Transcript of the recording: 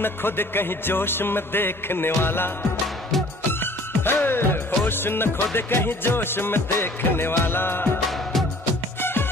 न खुद कहीं जोश में देखने वाला है, होश न खुद कहीं जोश में देखने वाला।